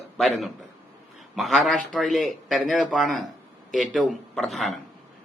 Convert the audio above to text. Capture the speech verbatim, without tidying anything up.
വരുന്നുണ്ട്. മഹാരാഷ്ട്രയിലെ തെരഞ്ഞെടുപ്പാണ് ഏറ്റവും പ്രധാനം.